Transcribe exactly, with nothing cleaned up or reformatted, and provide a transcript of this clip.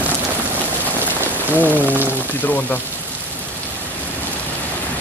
오, 비 들어온다.